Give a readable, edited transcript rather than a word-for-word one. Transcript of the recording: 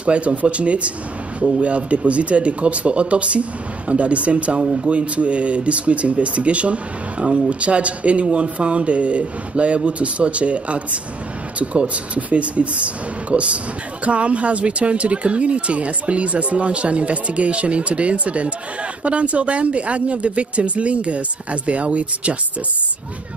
Quite unfortunate, but we have deposited the corpse for autopsy, and at the same time we'll go into a discreet investigation and we'll charge anyone found liable to such an act to court to face its course. Calm has returned to the community as police has launched an investigation into the incident. But until then, the agony of the victims lingers as they await justice.